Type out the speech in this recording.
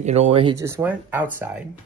You know where he just went? Outside.